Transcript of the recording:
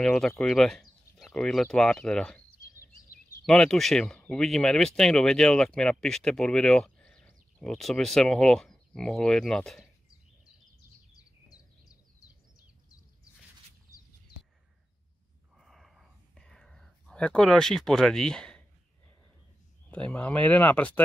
Mělo takovýhle tvar teda. No netuším, uvidíme. Kdybyste někdo věděl, tak mi napište pod video, o co by se mohlo jednat. Jako další v pořadí, tady máme jeden náprstek.